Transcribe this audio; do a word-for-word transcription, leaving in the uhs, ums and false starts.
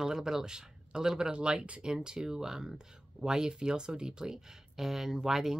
A little bit of a little bit of light into um, why you feel so deeply and why the